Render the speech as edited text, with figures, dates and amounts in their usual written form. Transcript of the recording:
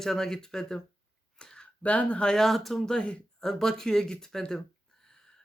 Gitmedim. Ben hayatımda Bakü'ye gitmedim.